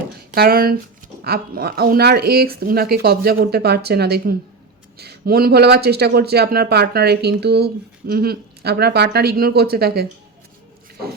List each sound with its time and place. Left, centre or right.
0.3 s a man's voice: right